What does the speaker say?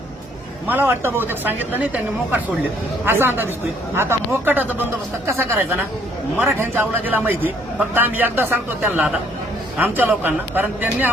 मला वाटतं बहुतेक सांगितलं नाही त्यांनी, मोकाट सोडले असा अंदाज दिसतोय. आता मोकाटाचा बंदोबस्त कसा करायचा ना, मराठ्यांच्या अवलादीला माहिती. फक्त आम्ही एकदा सांगतो त्यांना आता आमच्या लोकांना, कारण त्यांनी.